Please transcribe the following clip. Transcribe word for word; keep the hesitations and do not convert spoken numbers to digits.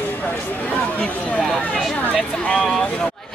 People that. That's all.